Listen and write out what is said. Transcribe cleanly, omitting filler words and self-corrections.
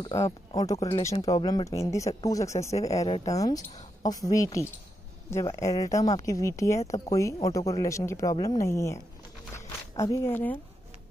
Autocorrelation problem between the two successive error terms of VT. जब error term आपकी VT है तब कोई ऑटो कोरिलेशन की प्रॉब्लम नहीं है। अभी कह रहे हैं।